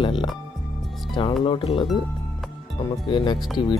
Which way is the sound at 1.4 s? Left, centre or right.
Centre.